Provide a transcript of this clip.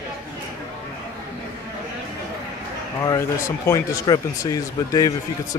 All right, there's some point discrepancies, but Dave, if you could